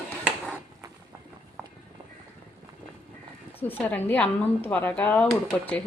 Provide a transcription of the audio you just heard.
చూసారండి, అన్నం త్వరగా ఉడికొచ్చేసి.